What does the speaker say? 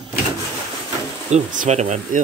Ooh, spiderweb. Ew.